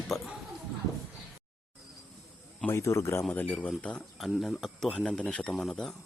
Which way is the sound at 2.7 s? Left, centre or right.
Left.